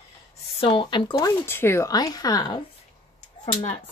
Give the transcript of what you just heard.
So I'm going to, I have from that